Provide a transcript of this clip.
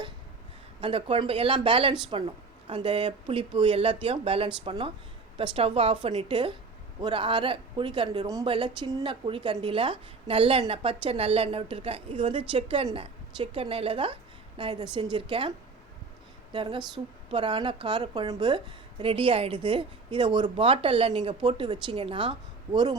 அந்த குழம்பு எல்லாம் பேலன்ஸ் பண்ணும், அந்த புளிப்பு எல்லாத்தையும் பேலன்ஸ் பண்ணும். இப்போ ஸ்டவ் ஆஃப் பண்ணிவிட்டு ஒரு அரை குழிக்கரண்டி, ரொம்ப இல்லை, சின்ன குழிக்கரண்டியில் நல்லெண்ணெய், பச்சை நல்லெண்ணெய் விட்டுருக்கேன். இது வந்து செக்கெண்ணெயில் தான் நான் இதை செஞ்சுருக்கேன். பாருங்க, சூப்பரான காரக்குழம்பு ரெடி ஆகிடுது. இதை ஒரு பாட்டிலில் நீங்கள் போட்டு வச்சிங்கன்னா ஒரு